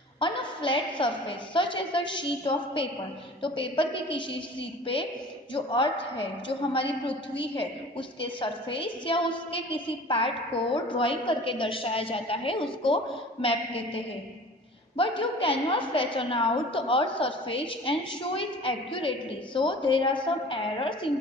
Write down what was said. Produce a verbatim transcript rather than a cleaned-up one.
On a flat surface such as a sheet of paper, तो paper के किसी sheet पे जो अर्थ है, जो हमारी पृथ्वी है, उसके सरफेस या उसके किसी पार्ट को ड्राइंग करके दर्शाया जाता है, उसको मैप कहते हैं। But you cannot flatten out the earth surface and show it accurately, so there are some errors in.